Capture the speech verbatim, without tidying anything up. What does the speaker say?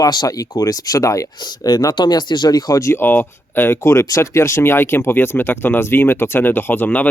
I kury sprzedaje. Natomiast jeżeli chodzi o kury przed pierwszym jajkiem, powiedzmy tak to nazwijmy, to ceny dochodzą nawet